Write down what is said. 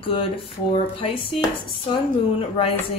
Good for Pisces, Sun, Moon, Rising,